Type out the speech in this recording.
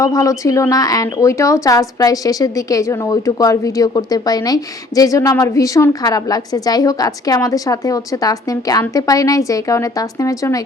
ভালো ছিল না অ্যান্ড ওইটাও চার্জ প্রায় শেষের দিকে, এই জন্য ওইটুকু আর ভিডিও করতে পারি নাই, যেই জন্য আমার ভীষণ খারাপ লাগছে। যাই হোক, আজকে আমাদের সাথে হচ্ছে তাসনিমকে আনতে পারি নাই, যেই কারণে তাসনিমের জন্য।